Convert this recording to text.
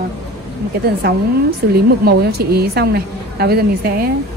Một cái tần sóng xử lý mực màu cho chị ý xong này. Và bây giờ mình sẽ